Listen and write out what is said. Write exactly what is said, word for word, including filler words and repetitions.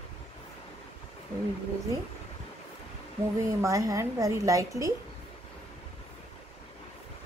So using, moving my hand very lightly.